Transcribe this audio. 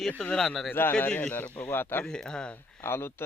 येतच राहणार आहे. कधी बी. जाणार येणार बघू आता. कधी हा. आलो तर.